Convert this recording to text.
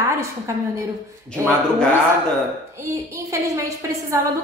Que o caminhoneiro de madrugada usa, e infelizmente precisava do